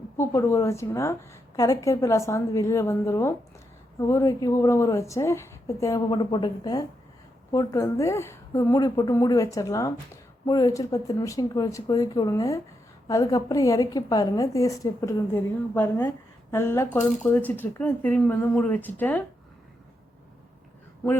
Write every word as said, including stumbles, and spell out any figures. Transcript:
உப்பு போட்டு ஊற வச்சிங்கன்னா கரைக்கிறப்ப எல்லாம் சாந்து வெளியில் வந்துடும். ஊற வைக்க உப்பு ஊற வச்சேன். இப்போ தேங்காய் பூ மட்டும் போட்டுக்கிட்டேன். போட்டு வந்து ஒரு மூடி போட்டு மூடி வச்சிடலாம். மூடி வச்சுட்டு பத்து நிமிஷம் வச்சு கொதிக்க விடுங்க. அதுக்கப்புறம் இறக்கி பாருங்கள், டேஸ்ட் எப்படி இருக்குன்னு தெரியும். பாருங்கள், நல்லா குழம்பு கொதிச்சிட்ருக்கு. நான் திரும்பி வந்து மூடி வச்சுட்டேன். மூடி.